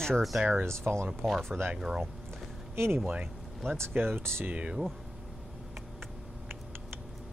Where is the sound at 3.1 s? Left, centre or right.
Right.